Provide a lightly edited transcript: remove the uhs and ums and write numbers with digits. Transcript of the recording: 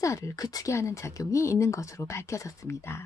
설사를 그치게 하는 작용이 있는 것으로 밝혀졌습니다.